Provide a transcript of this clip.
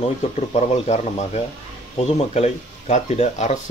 நோய் தொற்று பரவல் காரணமாக பொதுமக்களை காத்திட அரசு.